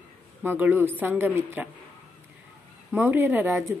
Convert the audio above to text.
ಮಗಳು ಸಂಘಮಿತ್ರ. ಮೌರ್ಯರ ರಾಜಧಾನಿ.